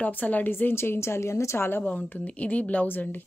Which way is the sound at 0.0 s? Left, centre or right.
Left.